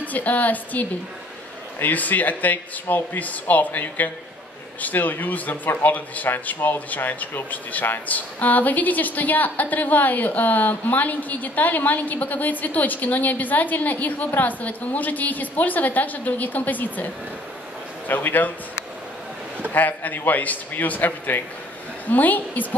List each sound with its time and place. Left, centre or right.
0.0 s a woman's voice: left
19.7 s a woman's voice: left